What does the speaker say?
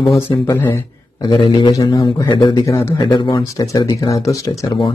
बहुत सिंपल है, अगर एलिवेशन में हमको हेडर दिख रहा है तो header bond, stretcher दिख रहा है तो स्ट्रेचर बॉन्ड।